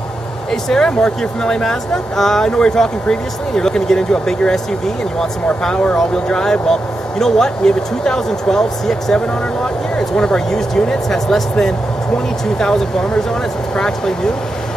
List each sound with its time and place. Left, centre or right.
0.5 s speech: centre
2.5 s speech: centre